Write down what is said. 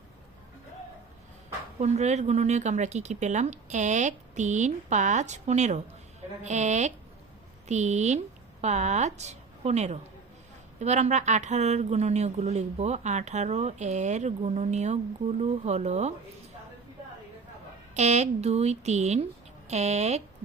15 এর গুণনীয়ক আমরা কি কি পেলাম? 1, 3, 5, 15। 1, 3, 5, 15। এবার আমরা 18 এর গুণনীয়কগুলো লিখব। 18 এর গুণনীয়কগুলো হলো 1, 2, 3, 1।